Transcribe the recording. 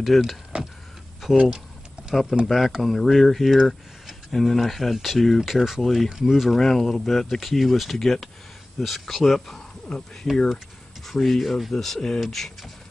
Did pull up and back on the rear here, and then I had to carefully move around a little bit. The key was to get this clip up here free of this edge.